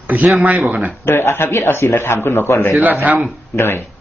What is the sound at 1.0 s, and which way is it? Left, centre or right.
A man's voice, left.